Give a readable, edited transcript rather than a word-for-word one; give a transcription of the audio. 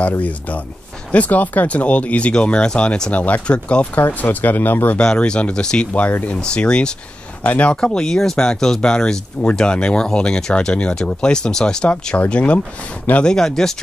Battery is done. This golf cart's an old EZGO Marathon. It's an electric golf cart, so it's got a number of batteries under the seat wired in series. Now, a couple of years back, those batteries were done. They weren't holding a charge. I knew I had to replace them, so I stopped charging them. Now, they got discharged.